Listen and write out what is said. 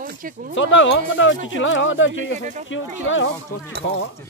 Txhob dawj os, koj dawj tsis laib os, dawj tsis laib os, tsis khov.